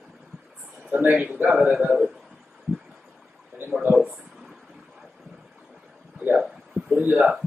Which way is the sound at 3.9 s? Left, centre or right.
Right.